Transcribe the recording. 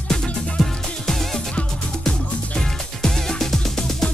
(no speech)